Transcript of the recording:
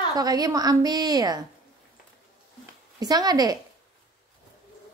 Sok Egi mau ambil. Bisa nggak, Dek?